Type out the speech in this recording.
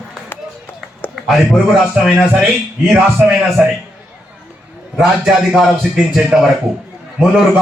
అది పొరుగు రాష్ట్రమైనా సరే, ఈ రాష్ట్రమైనా సరే, రాజ్యాధికారం సిద్ధించేంత వరకు మున్నూరు.